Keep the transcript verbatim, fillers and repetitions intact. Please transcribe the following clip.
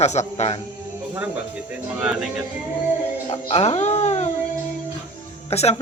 Nasasaktan. Huwag mo nang banggitin mga negative. Ah. Kasi ang